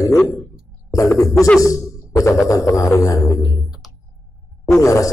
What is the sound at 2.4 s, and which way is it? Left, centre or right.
Didgeridoo, left.